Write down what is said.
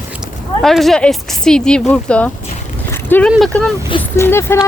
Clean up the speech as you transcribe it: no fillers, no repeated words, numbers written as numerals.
Arkadaşlar, eski CD burada. Durun bakalım üstünde falan.